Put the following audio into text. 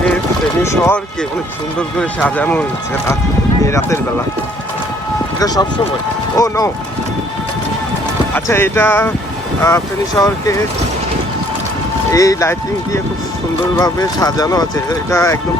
ফেনী শহরকে অনেক সুন্দর করে সাজানো হয়েছে এই রাতের বেলা। এটা সব সময়। ও নো, আচ্ছা, এটা ফেনী শহরকে এই লাইটিং দিয়ে খুব সুন্দরভাবে সাজানো আছে। এটা একদম।